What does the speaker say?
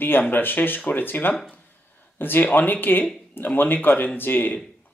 দিয়ে আমরা শেষ করেছিলাম যে অনেকে মনে করেন যে